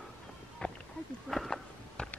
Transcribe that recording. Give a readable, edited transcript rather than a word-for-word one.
할 수 있어?